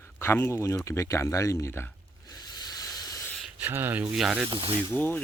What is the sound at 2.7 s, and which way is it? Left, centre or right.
Hiss, left.